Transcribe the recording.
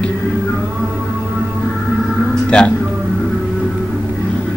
That.